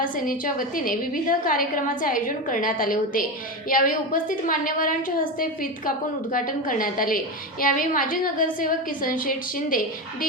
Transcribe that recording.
सेनेच्या वतीने विविध कार्यक्रमाचे आयोजन करण्यात आले होते. यावेळी उपस्थित मान्यवरांच्या हस्ते फीत कापून उद्घाटन करण्यात आले. यावेळी माजी नगरसेवक किसन शेठ शिंदे, डी.